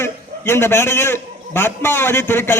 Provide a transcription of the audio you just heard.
இந்த மேடையில் பத்மாவதி திருக்கல்யாணம்.